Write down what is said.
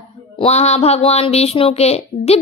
वहाँ भगवान विष्णु के दिव्य।